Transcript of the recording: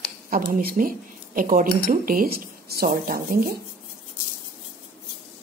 अब हम इसमें according to test salt डाल देंगे।